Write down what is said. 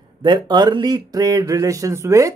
Their early trade relations with